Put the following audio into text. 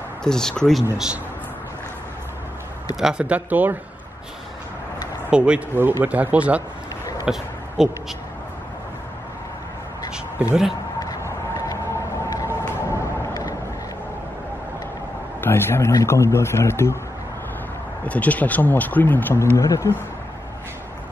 This is craziness. But after that door... Oh wait, what the heck was that? Oh, did you hear that? Guys, let me know in the comments below if you heard it too. If it's just like someone was screaming or something, you heard that too?